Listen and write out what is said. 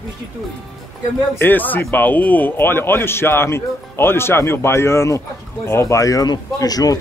Esse baú, olha o charme, o baiano, ó, o baiano junto.